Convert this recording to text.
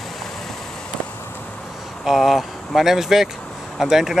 My name is Vic. I'm the Internet.